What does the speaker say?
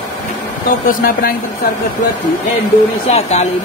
Toko senapan angin terbesar kedua di Indonesia. Kali ini.